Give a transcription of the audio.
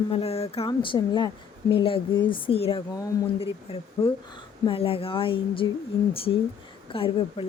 நம்மளை காமிச்சோம்ல, மிளகு, சீரகம், முந்திரி பருப்பு, மிளகாய், இஞ்சி, கருவேப்பிலை.